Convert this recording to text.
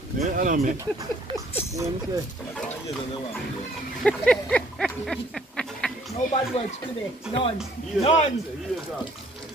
Yeah, I know me. Yeah, me say. No bad words today. None. None.